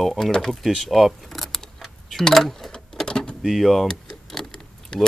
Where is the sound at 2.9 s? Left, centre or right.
Centre.